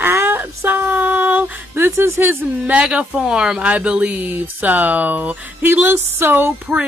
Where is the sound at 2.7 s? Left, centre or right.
Centre.